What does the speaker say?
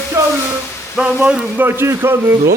Damarımdaki kanım.